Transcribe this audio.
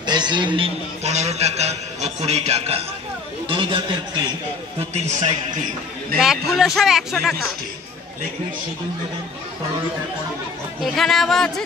Vaseline নিন 15 টাকা ও 20 টাকা। দুই দাঁতের ক্লিপ, পুতির সাইড ক্লিপ, ব্যাগগুলো সব 100 টাকা। লিকুইড সিঁদুর নেবেন 15 টাকা। এখানে আবার আছে।